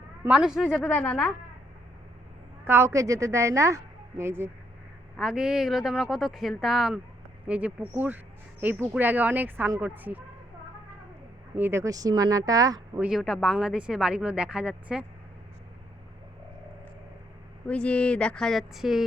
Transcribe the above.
মানুষ যেতে দেয় না, না কাউকে যেতে দেয় না। এই যে আগে এগুলোতে আমরা কত খেলতাম। এই যে পুকুর, এই পুকুরে আগে অনেক স্নান করছি। এই দেখো সীমানাটা, ওই যে ওটা বাংলাদেশের বাড়িগুলো দেখা যাচ্ছে, ওই যে দেখা যাচ্ছে।